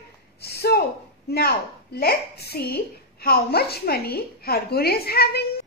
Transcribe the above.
So now let's see how much money Hargun is having.